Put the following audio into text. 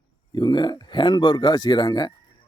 இவங்க ஹேண்ட் ஒர்க்காக செய்கிறாங்க.